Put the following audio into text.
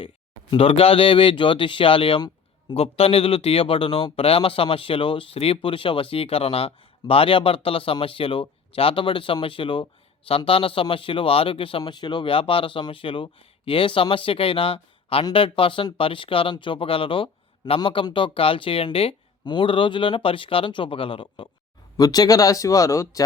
దుర్గాదేవి జ్యోతిష్యాలయం, గుప్త నిధులు తీయబడును, ప్రేమ సమస్యలు, స్త్రీ పురుష వశీకరణ, భార్యాభర్తల సమస్యలు, చేతబడి సమస్యలు, సంతాన సమస్యలు, ఆరోగ్య సమస్యలు, వ్యాపార సమస్యలు, ఏ సమస్యకైనా 100% పరిష్కారం చూపగలరు. నమ్మకంతో కాల్ చేయండి. 3 రోజుల్లోనే పరిష్కారం చూపగలరు. వృశ్చిక రాశి వారు.